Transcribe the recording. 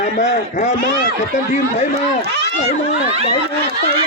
ข้ามมาข้ามมากัปตันทีมไหลมาไหลมาไหลมาไป